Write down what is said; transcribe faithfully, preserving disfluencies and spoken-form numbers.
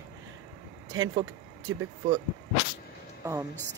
ten foot cubic foot um.